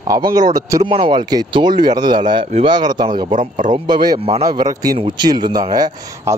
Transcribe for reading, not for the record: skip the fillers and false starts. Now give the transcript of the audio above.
அவங்களோட திருமண வாழ்க்கை தோல்வி அடைந்ததால் விவாகரத்தானதுக்கப்புறம் ரொம்பவே மன விரக்தியின் உச்சியில் இருந்தாங்க.